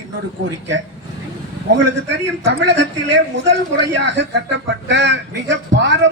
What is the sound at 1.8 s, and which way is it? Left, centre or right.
Speech, right.